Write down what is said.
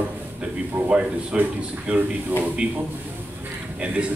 That we provide the safety security to our people, and this is.